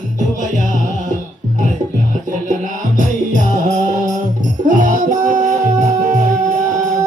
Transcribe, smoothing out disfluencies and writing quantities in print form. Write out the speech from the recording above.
బంధువయా భద్రాచల రామయ్యా. రామా.